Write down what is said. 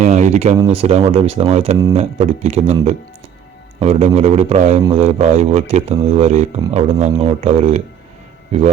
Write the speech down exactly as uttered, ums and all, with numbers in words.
ആയിരിക്കാമെന്ന് ഇസ്ലാം വളരെ വിശദമായി തന്നെ പഠിപ്പിക്കുന്നുണ്ട്. അവരുടെ മുലകുടി പ്രായം മുതൽ പ്രായപൂർത്തി എത്തുന്നത് വരേക്കും, അവിടെ നിന്ന് അങ്ങോട്ട് അവർ.